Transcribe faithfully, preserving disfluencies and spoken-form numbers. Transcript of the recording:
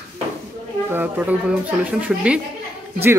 The total volume solution should be zero.